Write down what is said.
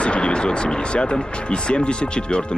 1970 и 1974.